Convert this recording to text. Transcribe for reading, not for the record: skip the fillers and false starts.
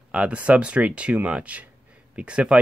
the substrate too much, because if I